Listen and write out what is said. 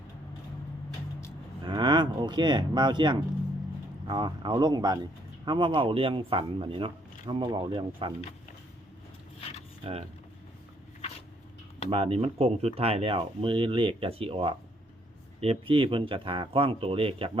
โอเค บ่าวเชียง เอาลงบาดนี้ เฮามาเว้าเรื่องฝันบาดนี้เนาะ เฮามาเว้าเรื่องฝัน บาดนี้มันโค้งสุดท้ายแล้ว มื้ออื่นเลขก็สิออก เอฟซีเพิ่นก็ถ่าคล้องตัวเลขจาก